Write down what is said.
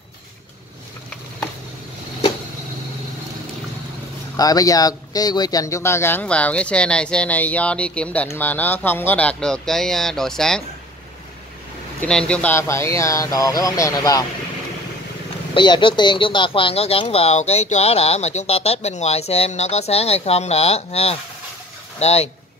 Rồi bây giờ cái quy trình chúng ta gắn vào cái xe này, xe này do đi kiểm định mà nó không có đạt được cái độ sáng, cho nên chúng ta phải đò cái bóng đèn này vào. Bây giờ trước tiên chúng ta khoan có gắn vào cái chóa đã, mà chúng ta test bên ngoài xem nó có sáng hay không đã ha. Đây.